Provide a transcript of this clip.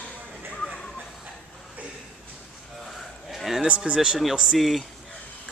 And in this position, you'll see